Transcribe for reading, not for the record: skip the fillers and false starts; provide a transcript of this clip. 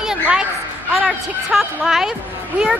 Likes on our TikTok live, we are